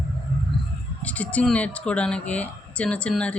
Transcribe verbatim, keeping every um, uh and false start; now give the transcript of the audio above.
Stitching నేర్చుకోవడానికి చిన్న చిన్న.